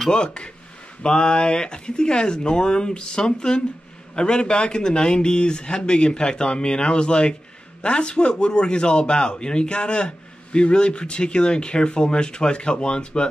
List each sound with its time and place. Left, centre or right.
0.1 s a man's voice: left